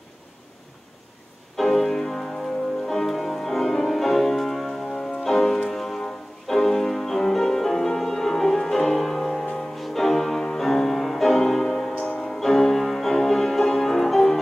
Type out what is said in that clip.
(no speech)